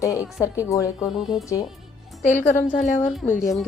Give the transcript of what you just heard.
एकसारखे गोळे करून घ्यायचे. तेल गरम झाल्यावर मीडियम.